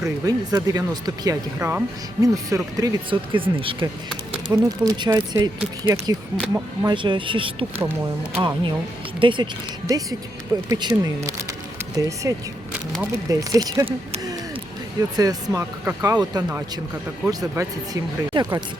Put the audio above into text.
Гривень за 95 грам, мінус 43% знижки. Воно, виходить, тут як їх майже 6 штук, по-моєму. А, ні, 10, 10 печенинок. 10? Ну, мабуть, 10. І оце смак какао та начинка також за 27 гривень. Яка.